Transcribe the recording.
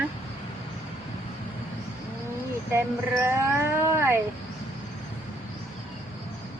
นี่เต็มเลย